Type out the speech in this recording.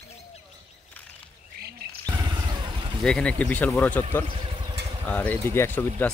যেখানে একটি বিশাল বড় চত্বর, আর এদিকে 100 ফিট রাস্তা।